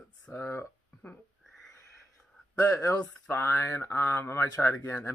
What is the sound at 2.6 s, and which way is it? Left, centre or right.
Speech, left.